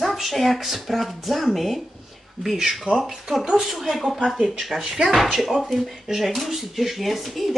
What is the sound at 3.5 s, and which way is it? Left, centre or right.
Speech, centre.